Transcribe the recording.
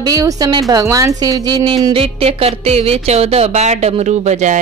अभी उस समय भगवान शिव जी ने नृत्य करते हुए 14 बार डमरू बजाया।